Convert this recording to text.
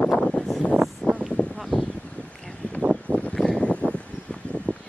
This is okay.